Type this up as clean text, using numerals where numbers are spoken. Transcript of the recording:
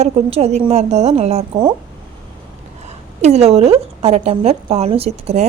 கொஞ்சம் அதிகமாக இருந்தால் தான் நல்லாயிருக்கும். இதில் ஒரு அரை டம்ளர் பாலும் சேர்த்துக்கிறேன்.